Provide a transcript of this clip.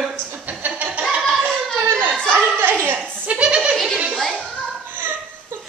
Doing that same dance. He did what?